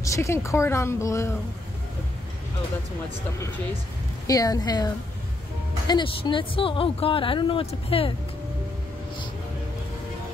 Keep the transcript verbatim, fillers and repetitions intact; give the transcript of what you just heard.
Chicken cordon bleu. Oh, that's one stuffed with cheese? Yeah, and ham. And a schnitzel? Oh God, I don't know what to pick.